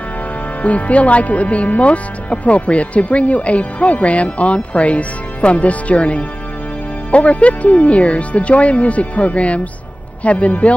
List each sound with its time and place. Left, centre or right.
0.6 s speech: left